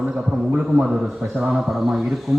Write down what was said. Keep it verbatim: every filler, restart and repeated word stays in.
அப்புறம் உங்களுக்கும் அது ஒரு ஸ்பெஷலான படமாக இருக்கும்.